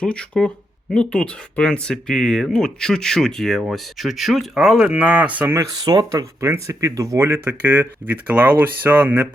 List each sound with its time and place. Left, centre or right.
0.0 s speech: centre
5.8 s speech: right
6.1 s speech: right
7.3 s speech: right